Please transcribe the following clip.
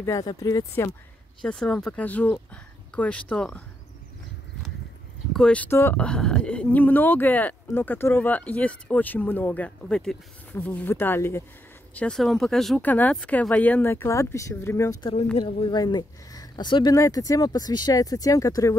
Ребята, привет всем! Сейчас я вам покажу кое-что немногое, но которого есть очень много в Италии. Сейчас я вам покажу канадское военное кладбище времен Второй мировой войны. Особенно эта тема посвящается тем, которые